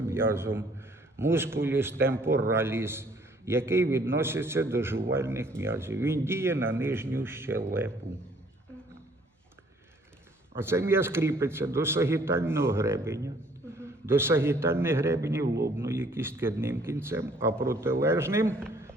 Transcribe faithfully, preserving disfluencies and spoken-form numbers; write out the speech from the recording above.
М'язом musculus temporalis, який відноситься до жувальних м'язів. Він діє на нижню щелепу. Оцей м'яз кріпиться до сагітального гребеня, до сагітальних гребенів лобної кістки одним кінцем, а протилежним.